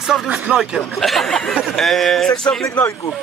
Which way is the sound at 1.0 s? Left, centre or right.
Centre.